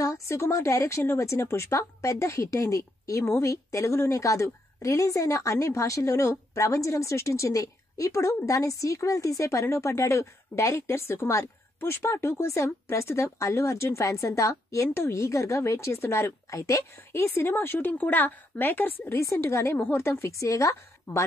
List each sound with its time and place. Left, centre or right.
0.0 s a woman's voice: left
17.1 s a woman's voice: left